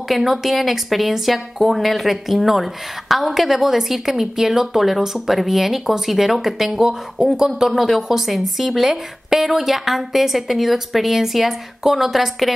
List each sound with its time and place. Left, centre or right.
0.1 s a woman's voice: centre
7.6 s a woman's voice: centre